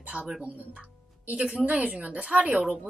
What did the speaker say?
밥을 먹는다. 이게 굉장히 중요한데 살이 여러분.